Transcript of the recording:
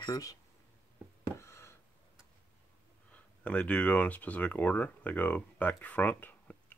And they do go in a specific order. They go back to front.